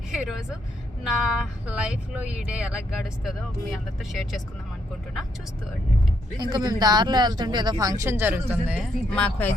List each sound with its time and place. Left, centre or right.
0.1 s vehicle: centre
1.0 s speech: centre
6.3 s speech: centre